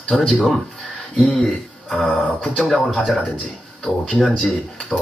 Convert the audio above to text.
저는 지금 이 국정자원 화재라든지 또 김현지 또.